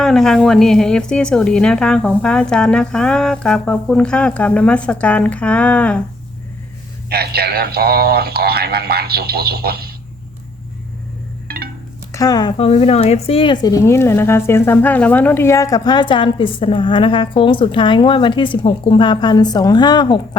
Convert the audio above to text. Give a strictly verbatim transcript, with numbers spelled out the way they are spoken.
นะคะงวดนี้ให้ FC สวัสดีแนวทางของพระอาจารย์นะคะกราบขอบคุณค่ะกราบนมัสการค่ะ เจริญพรขอให้มันมันสุขสุขคน ค่ะพอมีพี่น้อง FC กับสิริยินเลยนะคะ เสียงสัมภาษณ์ระหว่างนนทิยากับพระอาจารย์ปริศนานะคะ โค้งสุดท้ายงวดวันที่ สิบหก กุมภาพันธ์ สองห้าหกแปด